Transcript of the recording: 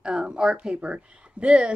art paper. This